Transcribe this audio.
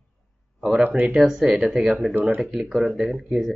আবার আপনার এটা আছে, এটা থেকে আপনি ডোনাটে ক্লিক করেন, দেখেন কি হয়েছে।